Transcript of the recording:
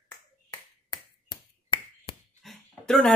Tronar.